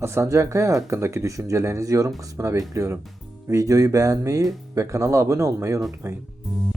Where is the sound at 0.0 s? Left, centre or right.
Right.